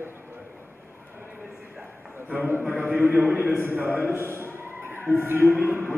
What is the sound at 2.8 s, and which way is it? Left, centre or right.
A man's voice, right.